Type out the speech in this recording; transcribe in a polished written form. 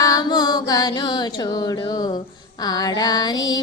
ముగను చూడు ఆడని.